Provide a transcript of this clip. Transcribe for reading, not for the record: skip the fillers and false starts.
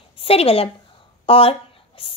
Cerebellum or